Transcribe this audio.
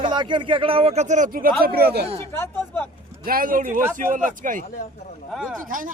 लाखेन केकडा वो कचरा तू गच्च प्रिय। जाय जोडी होशी वो लचकाई।